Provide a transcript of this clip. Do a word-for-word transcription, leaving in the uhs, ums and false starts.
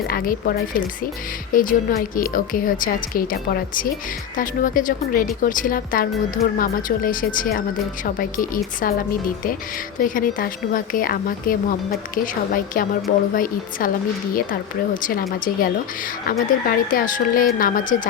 আগেই পড়াই ফেলছি, এই জন্য আর কি ওকে হচ্ছে আজকে এটা পড়াচ্ছি। তাসনুভাকে যখন রেডি করছিলাম তার মধ্যে ওর মামা চলে এসেছে আমাদের সবাইকে ঈদ সালামি দিতে। তো এখানে তাসনুভাকে, আমাকে, মোহাম্মদকে, সবাইকে আমার বড় ভাই ঈদ সালামি দিয়ে তারপরে হচ্ছে নামাজে গেল। আমাদের বাড়িতে আসলে নামাজে।